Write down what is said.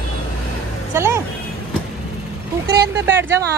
चले तू क्रेन पे बैठ जा वहाँ।